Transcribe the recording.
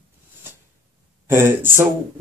So.